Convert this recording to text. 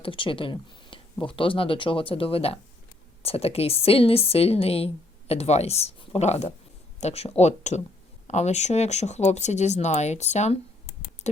Вчителю, бо хто зна, до чого це доведе. Це такий сильний-сильний advice, порада. Так що ought to. Але що, якщо хлопці дізнаються?